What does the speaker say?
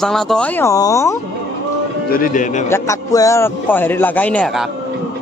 জানা তই অ। যদি দে নে। ইয়াক কাটপুৱে হেৰি লাগাই নাই একা।